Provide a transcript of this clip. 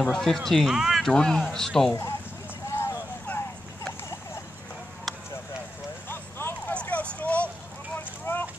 Number 15, Jordan Stoll. Let's go, Stoll.